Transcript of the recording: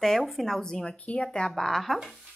Até o finalzinho aqui, até a barra.